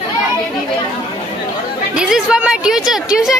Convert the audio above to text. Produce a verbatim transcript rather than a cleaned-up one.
This is for my tuition tuition.